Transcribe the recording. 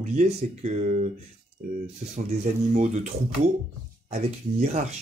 Oublier, c'est que ce sont des animaux de troupeau avec une hiérarchie.